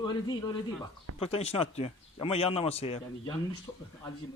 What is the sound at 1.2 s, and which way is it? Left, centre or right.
A man's voice, centre.